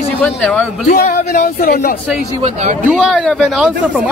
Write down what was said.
You went there, I would believe. Do I have an answer or not? It says you went there. Do I have an answer from